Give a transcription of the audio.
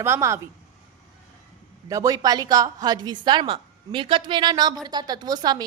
કરવામાં આવી. ડભોઈ પાલિકા હદ વિસ્તારમાં મિલકતવેરા ન ભરતા તત્વો સામે.